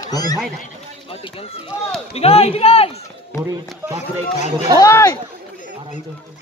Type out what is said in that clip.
Corihayna. Bigay! Bigay! Corin, back break. Hoy! Para dito.